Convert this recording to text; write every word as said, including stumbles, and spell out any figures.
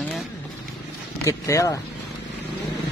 Bukit lah.